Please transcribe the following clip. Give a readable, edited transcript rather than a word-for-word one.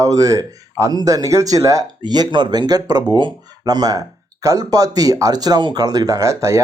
அதாவது அந்த நிகழ்ச்சியில் இயக்குனர் வெங்கட் பிரபுவும் நம்ம கல்பாத்தி அர்ச்சனாவும் கலந்துக்கிட்டாங்க.